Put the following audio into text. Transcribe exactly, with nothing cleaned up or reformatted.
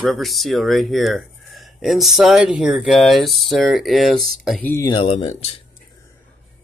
Rubber seal right here. Inside here, guys, there is a heating element.